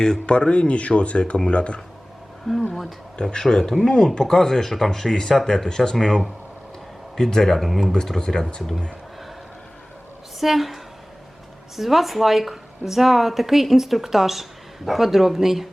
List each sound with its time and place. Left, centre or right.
0.0 s speech: left
2.5 s a sound: centre
3.2 s speech: left; by 5.6 s centre
5.6 s speech: centre
10.4 s speech: centre
11.8 s speech: centre